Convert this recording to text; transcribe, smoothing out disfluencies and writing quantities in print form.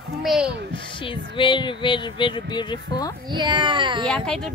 Me. She's very, very, very beautiful. Yeah. Yeah, kindly.